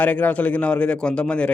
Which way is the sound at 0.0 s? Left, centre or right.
Left.